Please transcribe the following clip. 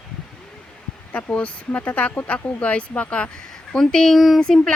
Tapos matatakot ako guys, baka kunting simple.